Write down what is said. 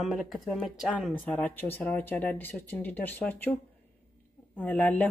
ምልክት በመጫን የምሰራቸው ስራዎች አዳዲሶች እንዲደርሷችሁ እላለሁ።